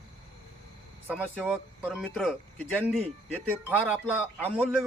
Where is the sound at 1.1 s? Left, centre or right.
Centre.